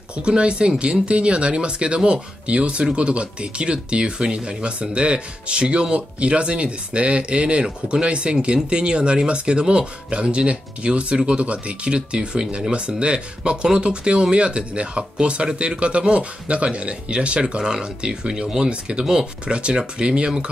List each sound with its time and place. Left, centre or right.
0.2 s speech: right